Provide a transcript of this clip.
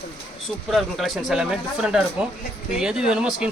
சூப்பராக இருக்கும். கலெக்ஷன்ஸ் எல்லாமே டிஃப்ரெண்ட்டாக இருக்கும். இது எது வேணுமோ ஸ்க்ரீன்.